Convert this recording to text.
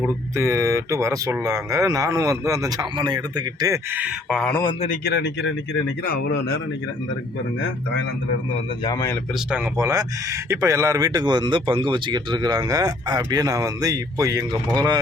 கொடுத்துட்டு வர சொல்லாங்க. நானும் வந்து அந்த ஜாமானை எடுத்துக்கிட்டு நானும் வந்து நிற்கிறேன் நிற்கிறேன் நிற்கிறேன் நிற்கிறேன். அவ்வளோ நேரம் நிற்கிறேன். இந்த இருக்கு பாருங்கள், தாய்லாந்துலேருந்து வந்து ஜாமான்களை பிரிச்சுட்டாங்க போல். இப்போ எல்லார் வீட்டுக்கும் வந்து பங்கு வச்சுக்கிட்டு இருக்கிறாங்க. அப்படியே நான் வந்து இப்போ எங்கள்.